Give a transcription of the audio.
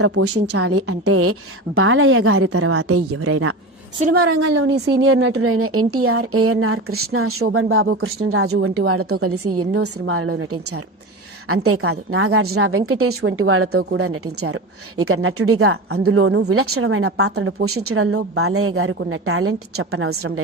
పోషించాలి అంటే బాలయ్య గారి తర్వాతే ఎవరైనా. సినిమా రంగంలోని సీనియర్ నటులైన ఎన్టీఆర్, ఏఎన్ఆర్, కృష్ణ, శోభన్ బాబు, కృష్ణంరాజు వంటి వాళ్లతో కలిసి ఎన్నో సినిమాలలో నటించారు. అంతేకాదు నాగార్జున, వెంకటేష్ వంటి వాళ్లతో కూడా నటించారు. ఇక నటుడిగా అందులోనూ విలక్షణమైన పాత్రలు పోషించడంలో బాలయ్య గారికి ఉన్న టాలెంట్ చెప్పనవసరం లేదు.